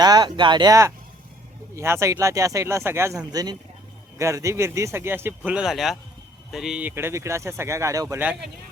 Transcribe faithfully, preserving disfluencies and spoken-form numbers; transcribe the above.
त्या गाड्या ह्या साईडला, त्या साईडला सगळ्या झणझणीत गर्दी बिर्दी सगळी अशी फुलं झाल्या. तरी इकडे बिकडे अशा सगळ्या गाड्या उभल्या.